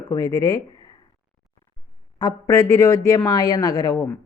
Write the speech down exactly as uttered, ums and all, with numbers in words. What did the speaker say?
ക്കുമെതിരെ അപ്രതിരോധ്യമായ നഗരവും.